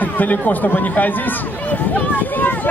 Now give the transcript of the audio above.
Далеко, чтобы не ходить.